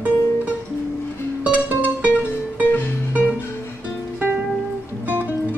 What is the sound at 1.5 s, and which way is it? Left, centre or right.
Music, right.